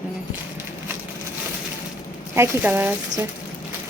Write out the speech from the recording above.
একই কালার আসছে।